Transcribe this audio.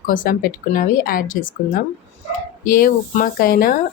కోసం పెట్టుకున్నవి యాడ్ చేసుకుందాం. ఏ ఉప్మాకైనా.